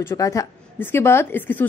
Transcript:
चुका था, जिसके बाद इसकी सूचना।